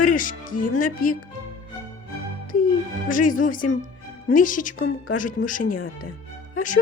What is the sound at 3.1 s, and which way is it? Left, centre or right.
Speech, left.